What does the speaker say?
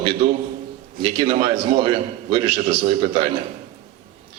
Біду, які не мають змоги вирішити свої питання.